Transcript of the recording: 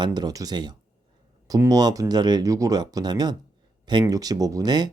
만들어 주세요. 분모와 분자를 6으로 약분하면 165분의